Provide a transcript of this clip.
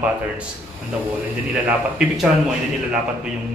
Patterns on the wall and then ilalapat, pipicturean mo and then ilalapat mo yung